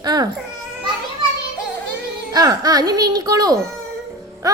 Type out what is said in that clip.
ആ ആ ആ ഇനി നീങ്ങിക്കോളൂ.